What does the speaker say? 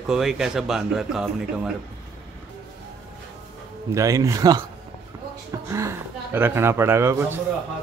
देखो भाई कैसा बांध रखा अपनी कमर पे, जा ही नहीं रखना पड़ेगा कुछ।